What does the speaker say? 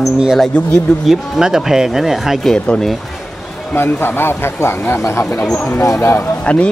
มีอะไรยุบยิบยุบยิบน่าจะแพงนะเนี่ย high grade ตัวนี้ มันสามารถแพ็คหลังอะมาทำเป็นอาวุธข้างหน้าได้ อันนี้